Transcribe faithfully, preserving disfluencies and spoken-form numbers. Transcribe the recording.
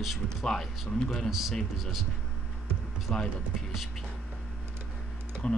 Reply. So let me go ahead and save this as reply dot P H P. I'm gonna